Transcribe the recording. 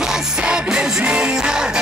Běží.